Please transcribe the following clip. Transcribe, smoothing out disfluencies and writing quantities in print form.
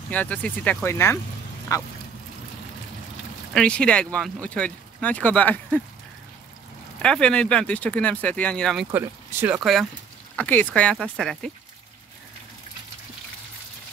Ja, hát azt hiszitek, hogy nem. Au. És hideg van, úgyhogy nagy kabát. Elférne itt bent is, csak ő nem szereti annyira, amikor sül a kaja. A kész kaját azt szereti.